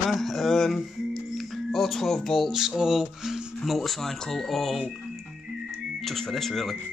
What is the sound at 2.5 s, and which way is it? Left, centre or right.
Speech, centre.